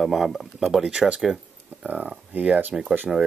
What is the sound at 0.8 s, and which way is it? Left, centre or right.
Speech, right.